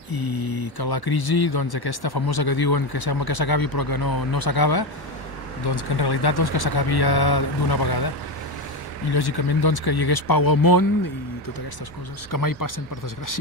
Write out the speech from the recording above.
I que la crisi, doncs, aquesta famosa que diuen que sembla que s'acabi però que no s'acaba, doncs que en realitat, doncs, que s'acabi ja d'una vegada. I lògicament, doncs, que hi hagués pau al món i totes aquestes coses que mai passen, per desgràcia.